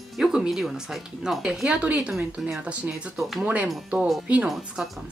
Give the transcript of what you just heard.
よく見るような最近の。で、ヘアトリートメントね、私ね、ずっとモレモとフィノを使ったんです。